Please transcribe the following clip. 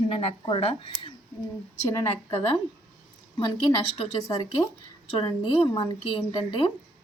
Neck కూడా చిన్న neck కదా మనకి. నెక్స్ట్ వచ్చేసరికి చూడండి, మనకి ఏంటంటే.